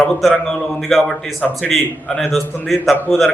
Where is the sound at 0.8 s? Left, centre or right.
Centre.